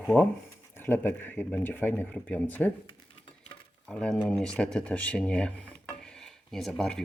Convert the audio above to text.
Chlebek będzie fajny, chrupiący, ale no niestety też się nie zabarwił.